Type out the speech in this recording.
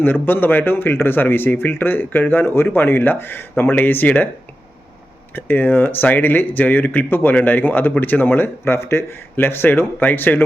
നിർബന്ധമായിട്ടും filter service ചെയ്യും. Filter കഴുകാൻ ഒരു പണിയില്ല. നമ്മളുടെ AC-യുടെ സൈഡിൽ ചെറിയൊരു ക്ലിപ്പ് പോലെ ഉണ്ടായിരിക്കും. അത് പിടിച്ച് നമ്മൾ ലെഫ്റ്റ് സൈഡും റൈറ്റ് സൈഡിലും.